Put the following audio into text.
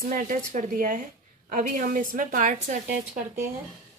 इसमें अटैच कर दिया है। अभी हम इसमें पार्ट्स अटैच करते हैं।